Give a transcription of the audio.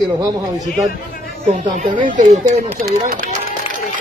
Y los vamos a visitar constantemente y ustedes nos seguirán.